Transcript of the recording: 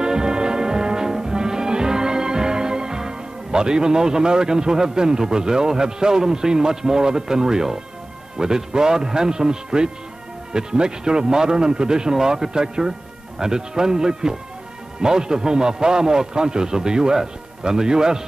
But even those Americans who have been to Brazil have seldom seen much more of it than Rio. With its broad, handsome streets, its mixture of modern and traditional architecture, and its friendly people, most of whom are far more conscious of the U.S. than the U.S.